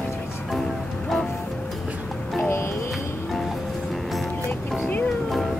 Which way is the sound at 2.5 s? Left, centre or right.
Left.